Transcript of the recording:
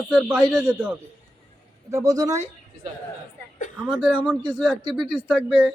বাইরে যেতে হবে। এটা বোঝো নাই? আমাদের এমন কিছু অ্যাক্টিভিটিস থাকবে।